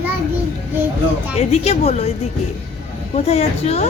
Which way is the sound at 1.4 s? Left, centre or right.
Left.